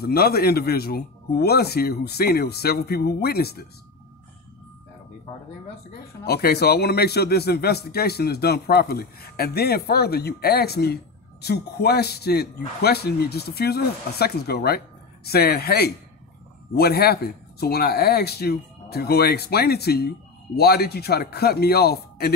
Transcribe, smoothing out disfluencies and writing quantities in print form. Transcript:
Another individual who was here, who seen it, was several people who witnessed this. That'll be part of the investigation. Okay, so I want to make sure this investigation is done properly. And then further, you asked me to question, you questioned me just a few seconds ago, right? Saying, hey, what happened? So when I asked you to go and explain it to you, why did you try to cut me off and